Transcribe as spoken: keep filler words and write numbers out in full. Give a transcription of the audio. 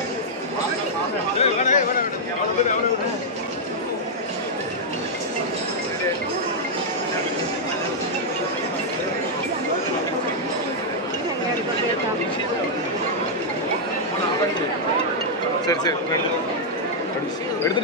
சரி சரி.